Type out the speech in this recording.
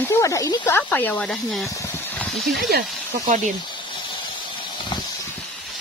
Nanti wadah ini ke apa ya wadahnya? Di sini aja, kokodin.